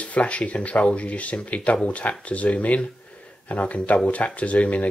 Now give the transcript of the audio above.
Flashy controls, you just simply double tap to zoom in, and I can double tap to zoom in.